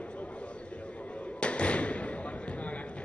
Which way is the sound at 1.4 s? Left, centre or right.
Left.